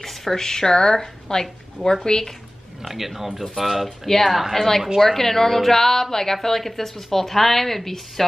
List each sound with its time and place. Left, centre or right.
0.0 s speech: centre
2.0 s speech: left
2.8 s speech: centre
4.6 s speech: centre